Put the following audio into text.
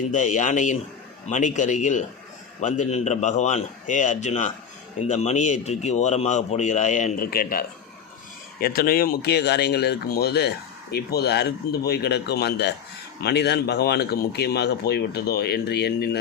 இந்த யானையின் மணிக்கருகில் வந்து நின்ற பகவான், ஹே அர்ஜுனா, இந்த மணியை தூக்கி ஓரமாக போடுகிறாயா என்று கேட்டார். எத்தனையோ முக்கிய காரியங்கள் இருக்கும்போது இப்போது அறுந்து போய் கிடக்கும் அந்த மணிதான் பகவானுக்கு முக்கியமாக போய்விட்டதோ என்று எண்ணின.